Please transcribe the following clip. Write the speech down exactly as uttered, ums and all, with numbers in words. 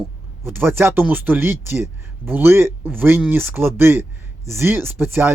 В двадцятому столітті були винні склади зі спеціальними.